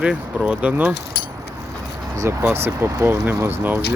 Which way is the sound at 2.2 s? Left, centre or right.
Right.